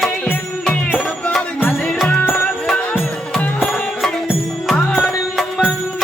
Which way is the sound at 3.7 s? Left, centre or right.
Centre.